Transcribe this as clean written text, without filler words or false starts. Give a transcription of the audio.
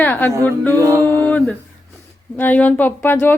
આ ગુડ્ડુ, આ યુવાન પપ્પા જો.